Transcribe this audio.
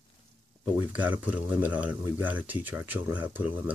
But we've got to put a limit on it, and we've got to teach our children how to put a limit.